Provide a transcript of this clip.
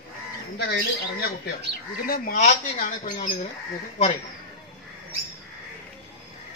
എന്റെ കയ്യിൽ ഇറങ്ങിയ കുട്ടിയാണ്. ഇതിന്റെ മാർക്കിംഗ് ആണ് ഇപ്പോൾ ഞാനിതിനെ നിങ്ങൾക്ക് പറയുന്നത്.